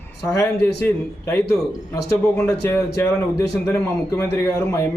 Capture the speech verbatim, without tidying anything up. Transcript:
సహాయం చేసి రైతు నష్టపోకుండా చే చేయాలనే ఉద్దేశంతోనే మా ముఖ్యమంత్రి గారు, మా.